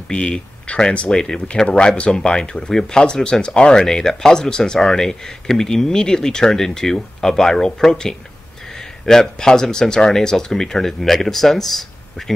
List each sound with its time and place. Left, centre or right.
0.1 s speech: centre